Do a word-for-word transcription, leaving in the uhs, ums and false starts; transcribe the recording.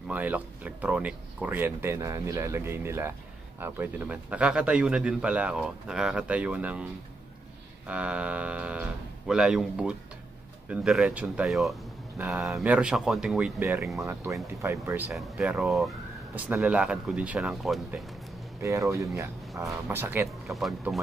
Mga electronic kuryente na nilalagay nila, uh, pwede naman. Nakakatayo na din pala ako. Nakakatayo ng uh, wala yung boot, yung diretsong tayo, na meron siyang konting weight bearing, mga twenty-five percent. Pero, tas nalalakad ko din siya ng konti. Pero yun nga, uh, masakit kapag tumayo.